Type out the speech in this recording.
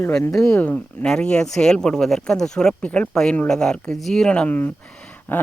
வந்து நிறைய செயல்படுவதற்கு அந்த சுரப்பிகள் பயனுள்ளதாக இருக்குது. ஜீரணம்.